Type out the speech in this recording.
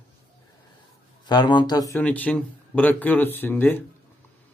Fermentasyon için bırakıyoruz şimdi.